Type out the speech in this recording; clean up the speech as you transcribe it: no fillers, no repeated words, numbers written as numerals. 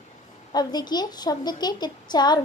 अब देखिए शब्द के चार।